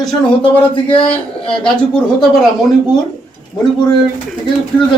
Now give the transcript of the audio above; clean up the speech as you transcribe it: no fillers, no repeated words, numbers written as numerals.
হোতাপাড়া থেকে গাজীপুর হোতাপাড়া, মণিপুরের থেকে ফিরোজ।